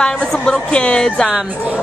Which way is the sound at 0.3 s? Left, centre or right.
Centre.